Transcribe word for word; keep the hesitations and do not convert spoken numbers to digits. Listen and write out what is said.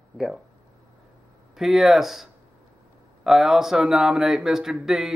Go. P S. I also nominate Mister D.